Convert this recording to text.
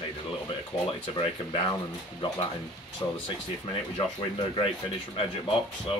Needed a little bit of quality to break them down, and got that in so the 60th minute with Josh Winder, great finish from edge at box. So.